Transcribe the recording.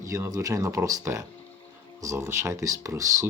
Є надзвичайно просте. Залишайтесь присутніми.